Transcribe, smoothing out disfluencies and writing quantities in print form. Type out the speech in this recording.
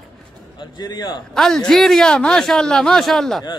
Algeria. Algeria, ما شاء الله ما شاء الله.